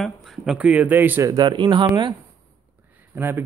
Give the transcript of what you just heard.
Dan kun je deze daarin hangen. En dan heb ik